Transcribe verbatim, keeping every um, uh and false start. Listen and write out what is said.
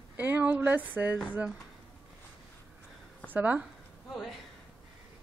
Et en voilà seize. Ça va? Ouais.